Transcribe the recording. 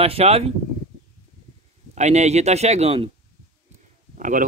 A chave, a energia tá chegando. Agora eu